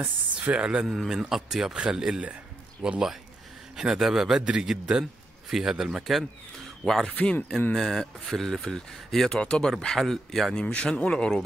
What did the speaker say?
فعلا من أطيب خلق الله والله. إحنا دابا بدري جدا في هذا المكان، وعارفين ان هي تعتبر بحال يعني مش هنقول عروبية.